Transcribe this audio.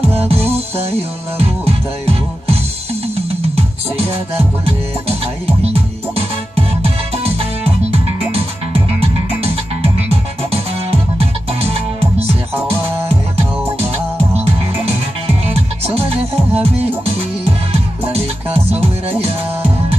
Lagu dayo, lagu dayo, siyaadaad u leedahay. Seexan waaye awga, saqdhexe habeenkii la ika sawiraya.